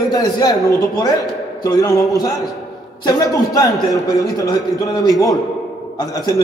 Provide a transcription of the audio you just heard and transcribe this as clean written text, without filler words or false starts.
Decía, no votó por él, se lo dieron a Juan González. O sea, una constante de los periodistas, los escritores de béisbol, hacer.